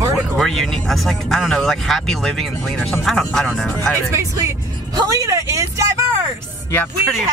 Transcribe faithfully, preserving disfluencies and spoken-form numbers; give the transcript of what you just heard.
We're, we're unique. It's like, I don't know, like happy living in Helena or something. I don't, I don't know. I It's basically, Helena is diverse. Yeah, pretty.